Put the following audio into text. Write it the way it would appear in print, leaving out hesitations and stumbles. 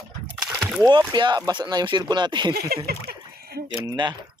Whoop, ya, basa na yung cellphone natin. Yun na.